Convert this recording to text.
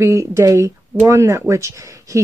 Day 1, that which he